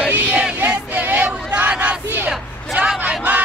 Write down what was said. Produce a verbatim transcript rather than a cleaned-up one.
Este eutanasia, cea mai mare.